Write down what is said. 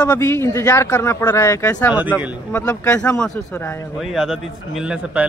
अभी इंतजार करना पड़ रहा है, कैसा मतलब कैसा महसूस हो रहा है? वही आज़ादी मिलने से पहले।